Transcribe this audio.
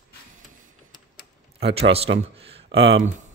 I trust them.